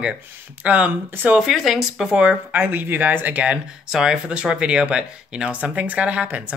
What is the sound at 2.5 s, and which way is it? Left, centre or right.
Speech, right.